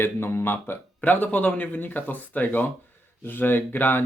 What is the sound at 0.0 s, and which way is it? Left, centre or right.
Speech, left.